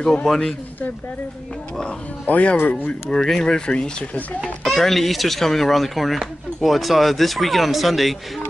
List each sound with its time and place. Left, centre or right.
0.0 s speech: centre
2.2 s speech: left
3.1 s speech: centre
4.7 s speech: centre